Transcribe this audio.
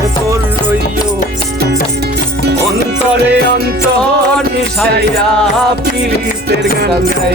তোর লইও। অন্তরে অন্তর মিশাইয়া পীড়িতের গান।